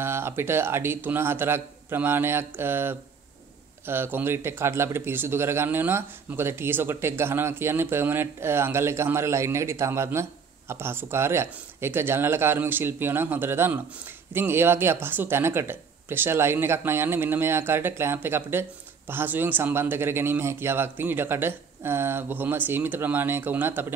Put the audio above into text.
අපිට අඩි 3-4ක් ප්‍රමාණයක් කොන්ක්‍රීට් එක කඩලා අපිට පිරිසිදු කරගන්න වෙනවා. මොකද ටී සොකට් එක ගහනවා කියන්නේ පර්මනන්ට් අඟල් එකමාර ලයින් එකට ඉතාමත්ම අපහසු කාර්යයක්. ඒක ජලනල කාර්මික ශිල්පියෝ නම් හොඳට දන්නවා. ඉතින් ඒ වගේ අපහසු තැනකට ප්‍රෙෂර් ලයින් එකක් නම් යන්නේ මෙන්න මේ ආකාරයට ක්ලෑම්ප් එක අපිට පහසුවෙන් සම්බන්ධ කර ගැනීමේ හැකියාවක් තියෙන. ඉඩකඩ බොහොම සීමිත ප්‍රමාණයක වුණත් අපිට.